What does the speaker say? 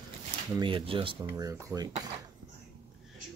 Let me adjust them real quick.